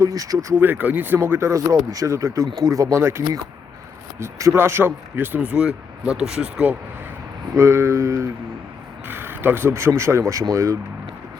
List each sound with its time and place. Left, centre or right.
0.0 s speech: right
0.5 s speech: right
7.5 s speech: right
9.0 s speech: right